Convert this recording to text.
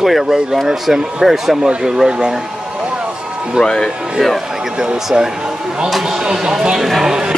A Roadrunner, very similar to the Roadrunner. Right. Yeah, I get the other side.